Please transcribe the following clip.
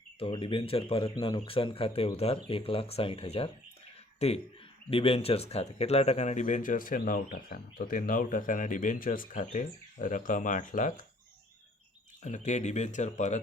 તો ડિબેન્ચર પરતના નુકસાન ખાતે ઉધાર 1,60,000. તે ડિબેન્ચર્સ ખાતે કેટલા ટકાના ડિબેન્ચર્સ છે? 9 ટકાના. તો તે 9 ટકાના ડિબેન્ચર્સ ખાતે રકમ 8 લાખ અને તે ડિબેન્ચર પરત.